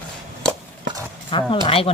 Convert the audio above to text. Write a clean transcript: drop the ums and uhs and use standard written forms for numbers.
ผักเฮาหลายกว่า